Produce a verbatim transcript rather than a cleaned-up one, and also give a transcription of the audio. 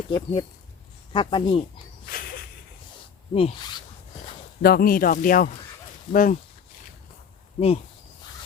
เก็บเห็ด คักปานนี้ นี่ ดอกนี้ดอกเดียว เบิ้ง นี่